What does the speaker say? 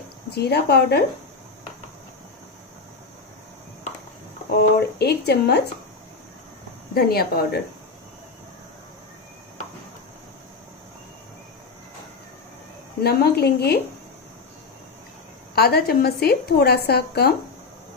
जीरा पाउडर और 1 चम्मच धनिया पाउडर। नमक लेंगे आधा चम्मच से थोड़ा सा कम।